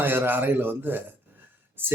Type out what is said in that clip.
அறையில் வந்து.